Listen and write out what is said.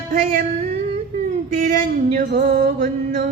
ഭയം തിരഞ്ഞു പോകുന്നു.